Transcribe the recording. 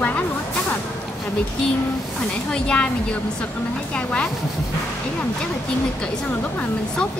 Quá luôn á, chắc là tại vì chiên hồi nãy hơi dai mà giờ mình sực rồi mình thấy dai quá. Ý là chắc là chiên hơi kỹ, xong rồi lúc mà mình sốt.